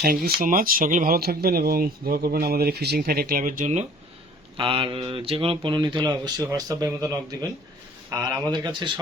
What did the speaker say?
Thank you so much. সকলে ভালো থাকবেন এবং দোয়া করবেন আমাদের এই ফিশিং ফাইটার ক্লাবের জন্য। আর যে কোনো পণ্য নিতে হলে অবশ্যই হোয়াটসঅ্যাপ মতো নক দিবেন। আর আমাদের কাছে।